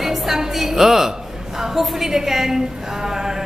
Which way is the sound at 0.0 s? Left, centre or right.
Centre.